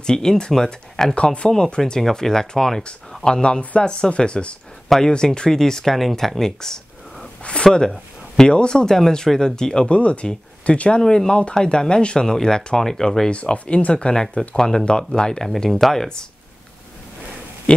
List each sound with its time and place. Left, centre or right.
0.0 s speech: centre
1.1 s speech: left
2.0 s speech: centre; by 4.6 s left
4.8 s speech: centre
5.1 s speech: left
7.4 s speech: left
9.8 s speech: left
11.0 s speech: centre
13.3 s speech: left
14.6 s speech: centre
17.7 s speech: left